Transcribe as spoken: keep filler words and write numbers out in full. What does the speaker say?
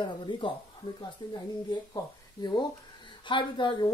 ꯌꯥꯔꯕꯅꯤꯀꯣ ꯅꯣꯏ class ten ꯍꯥꯏꯅꯤꯡꯗꯦ ꯀꯣ ꯌꯦꯡꯉꯣ ꯍꯥꯏꯕꯗ ꯌꯦꯡꯉꯣ।